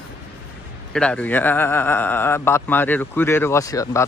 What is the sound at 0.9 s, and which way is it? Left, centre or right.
Speech, centre.